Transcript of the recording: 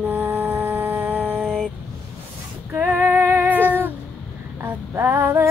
Girl, above.